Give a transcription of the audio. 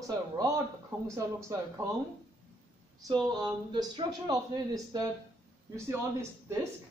Looks like a rod, a cone cell looks like a cone. So the structure of it is that you see all this disc.